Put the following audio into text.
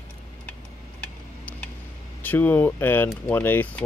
2 1/8